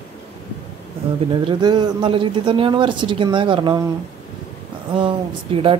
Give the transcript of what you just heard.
പിന്നെ ഇവരിത് നല്ല രീതിയിൽ തന്നെയാണ് വരച്ചിരിക്കുന്നത്. കാരണം സ്പീഡായിട്ട്.